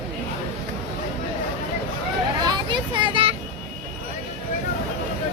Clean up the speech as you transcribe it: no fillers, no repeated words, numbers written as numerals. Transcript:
Daddy.